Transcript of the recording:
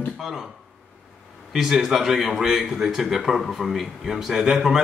Hold on. He said stop drinking red because they took that purple from me. You know what I'm saying? That